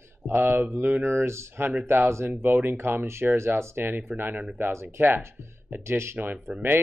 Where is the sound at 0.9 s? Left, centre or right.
Right.